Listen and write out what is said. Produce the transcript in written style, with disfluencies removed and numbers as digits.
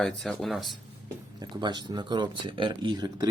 У нас, як ви бачите на коробці, RY.